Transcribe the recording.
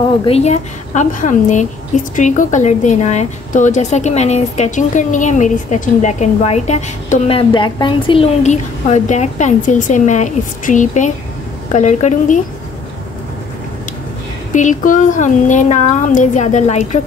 हो गई है। अब हमने इस ट्री को कलर देना है। तो जैसा कि मैंने स्केचिंग करनी है, मेरी sketching black and white है, तो मैं ब्लैक पेंसिल लूँगी और ब्लैक पेंसिल से मैं इस ट्री पे कलर करूँगी। बिल्कुल हमने ज़्यादा लाइट।